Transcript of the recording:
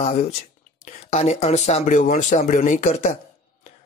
આવ્યો છે. આને અણસાંભળ્યો વણસાંભળ્યો નહીં કરતા.